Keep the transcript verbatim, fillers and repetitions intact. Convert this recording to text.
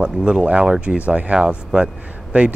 What little allergies I have, but they